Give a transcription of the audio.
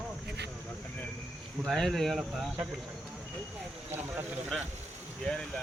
ಬಾಯಲ್ಲಿ ಹೇಳಪ್ಪ. ಏನಿಲ್ಲ.